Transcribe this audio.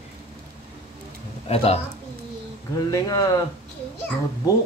Eto. Galing ah. Notebook.